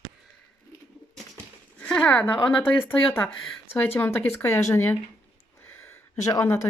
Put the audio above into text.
Haha, no ona to jest Toyota. Słuchajcie, mam takie skojarzenie, że ona to